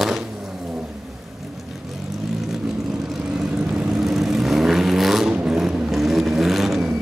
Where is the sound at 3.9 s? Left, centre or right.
Centre.